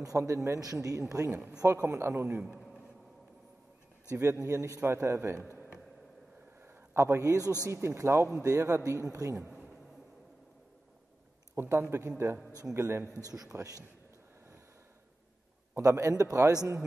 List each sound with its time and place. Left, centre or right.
0.0 s a man's voice: right
0.6 s a man's voice: right
1.3 s speech: centre
1.7 s a man's voice: right
4.1 s a man's voice: right
6.6 s a man's voice: right
7.7 s a man's voice: right
11.5 s a man's voice: right
13.2 s speech: right
15.7 s a man's voice: right